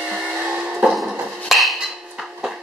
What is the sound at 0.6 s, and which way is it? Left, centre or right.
Music, centre.